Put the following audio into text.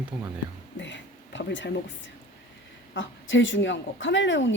통통하네요. 네, 밥을 잘 먹었어요. 아, 제일 중요한 거. 카멜레온이.